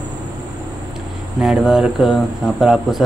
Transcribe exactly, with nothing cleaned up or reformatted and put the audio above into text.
Network, यहाँ पर आपको सब।